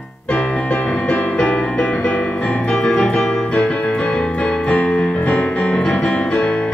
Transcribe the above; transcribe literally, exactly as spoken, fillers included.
(no speech)